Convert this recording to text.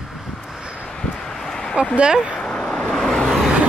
Up there.